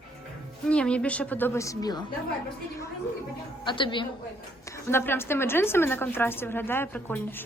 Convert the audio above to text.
Ні, мені більше подобається біла. Давай, последний магазин и пойдем. А тобі? Вона прям з тими джинсами на контрасті виглядає прикольніше.